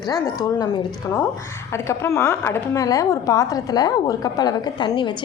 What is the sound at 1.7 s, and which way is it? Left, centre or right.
A woman's voice, centre.